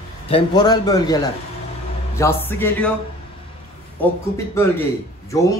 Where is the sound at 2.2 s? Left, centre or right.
Centre.